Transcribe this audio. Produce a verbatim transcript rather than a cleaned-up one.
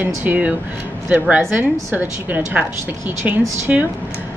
Into the resin so that you can attach the keychains to.